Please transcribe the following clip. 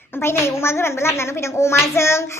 ओमफ्राय नै अमा गोरानबो लाबोनानै फैदों, अमाजों।